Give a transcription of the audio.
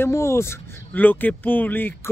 Vemos lo que publicó.